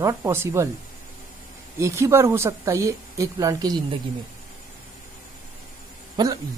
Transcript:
Not possible. एक ही बार हो सकता है ये एक प्लांट के जिंदगी में। मतलब।